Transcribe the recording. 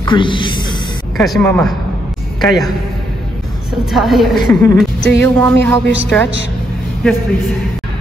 Greece. 开心妈妈，盖亚。 So tired. Do you want me to help you stretch? Yes, please.